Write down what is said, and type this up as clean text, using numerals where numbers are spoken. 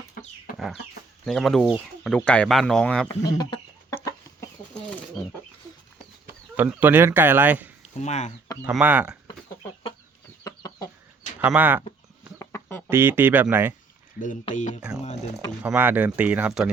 นี่ก็มาดูไก่บ้านน้องนะครับ ตัวนี้เป็นไก่อะไร พม่า พม่า พม่า ตีแบบไหน เดินตีครับพม่าเดินตี พม่าเดินตีนะครับตัวนี้